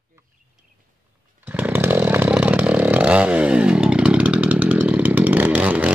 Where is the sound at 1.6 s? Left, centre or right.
Right.